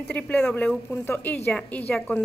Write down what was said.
www.iya, iya con.